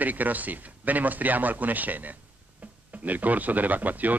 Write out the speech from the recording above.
Rossif. Ve ne mostriamo alcune scene. Nel corso dell'evacuazione.